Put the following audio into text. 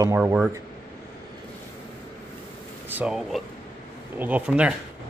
More work. So we'll go from there.